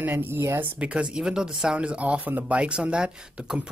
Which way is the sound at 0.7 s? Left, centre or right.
Right.